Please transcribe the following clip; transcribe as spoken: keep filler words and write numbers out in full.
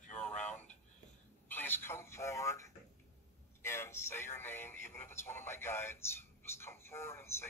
If you're around, please come forward and say your name, even if it's one of my guides. Just come forward and say